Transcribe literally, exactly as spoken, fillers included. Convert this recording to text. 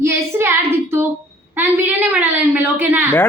ಹೆಸ್ರು ಯಾರ್ದಿತ್ತು? ನಾನು ವಿಡಿಯೋನೇ ಮಾಡಲ್ಲ ಇನ್ಮೇಲೆ, ಓಕೆನಾ? ಬೇಡ.